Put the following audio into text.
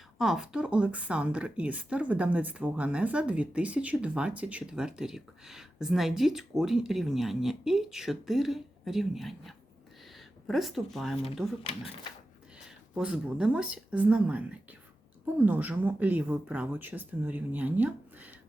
Автор Олександр Істер, видавництво Генеза, 2024 рік. Знайдіть корінь рівняння і 4 рівняння. Приступаємо до виконання. Позбудемось знаменників. Помножимо ліву і праву частину рівняння.